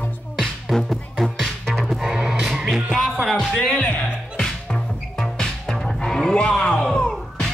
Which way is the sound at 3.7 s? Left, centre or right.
Left.